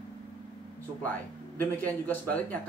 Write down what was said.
supply. Demikian juga sebaliknya.